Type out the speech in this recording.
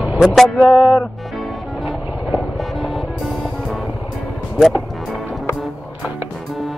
Buntag, sir. Yep.